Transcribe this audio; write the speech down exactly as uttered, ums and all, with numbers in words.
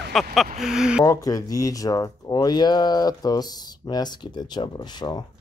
Kokio dydžio. O jetus, meskite čia, prašau.